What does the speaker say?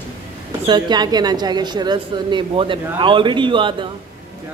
Sir, क्या कहना चाहेंगे? शरद सर ने बहुत, already you are the.